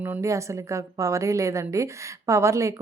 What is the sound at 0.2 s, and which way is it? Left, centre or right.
A woman's voice, right.